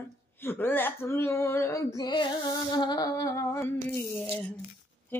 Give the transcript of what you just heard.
Let them do it again. Yeah.